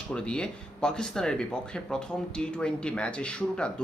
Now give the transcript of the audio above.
করে দিয়ে পাকিস্তানের বিপক্ষে প্রথম টি-20 ম্যাচের শুরুটা।